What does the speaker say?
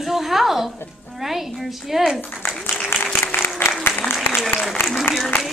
Health. All right, here she is. Thank you. Can you hear me?